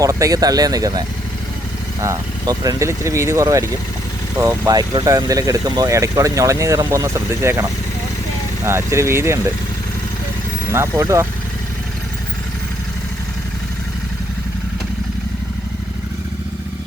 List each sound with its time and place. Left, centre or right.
0.0 s speech: right
4.4 s speech: right
5.3 s speech: right
6.1 s speech: right
10.7 s speech: right